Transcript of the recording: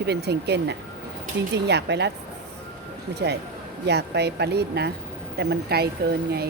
ที่เป็นเชงเก้นน่ะ จริง ๆ อยากไปรัฐ ไม่ใช่ อยากไปปารีสนะ แต่มันไกลเกินไง